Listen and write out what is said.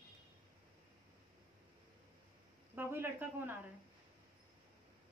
बाबू, ये लड़का कौन आ रहा है?